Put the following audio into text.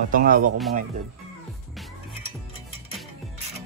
Itong hawak ko mga idol.